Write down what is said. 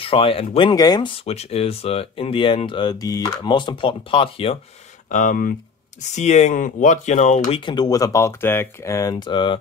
Try and win games, which is in the end the most important part here. Seeing what, you know, we can do with a bulk deck and